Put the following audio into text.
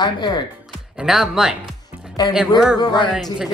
I'm Eric. And I'm Mike. And we're running.